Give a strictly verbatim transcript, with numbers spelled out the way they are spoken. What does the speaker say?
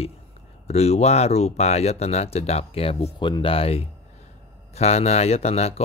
หรือว่ารูปายตนะจะดับแก่บุคคลใด ฆานายตนะก็